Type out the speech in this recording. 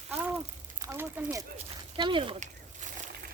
Oh, Alma, come here. Come here, Umar.